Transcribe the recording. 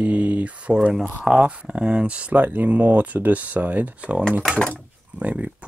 4.5 and slightly more to this side. So I need to maybe